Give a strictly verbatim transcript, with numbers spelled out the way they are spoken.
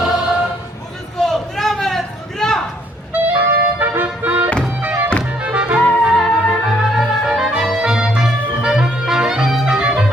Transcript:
Muzyczko, tramec, gra!